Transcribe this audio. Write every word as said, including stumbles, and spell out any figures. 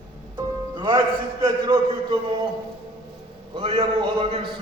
двадцять п'ять років тому, коли я був головним.